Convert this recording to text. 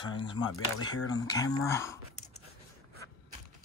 Phones might be able to hear it on the camera.